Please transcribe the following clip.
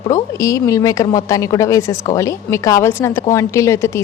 ఇప్పుడు ఈ meal maker మొత్తాన్ని కూడా వేసేసుకోవాలి. మీకు కావాల్సినంత క్వాంటిటీలో అయితే.